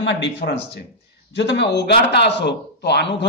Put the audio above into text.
Difference છે. જો તમે ઓગાળતા હશો તો આનું ઘન